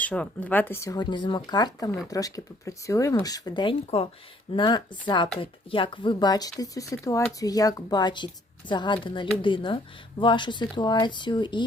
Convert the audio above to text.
Що, давайте сьогодні з картами трошки попрацюємо швиденько на запит, як ви бачите цю ситуацію, як бачить загадана людина вашу ситуацію і